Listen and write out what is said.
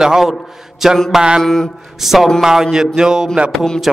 រហូតចឹងបានសូមមកញាតិញោមអ្នកភូមិ។